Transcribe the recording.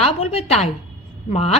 বলবে তাই। মা।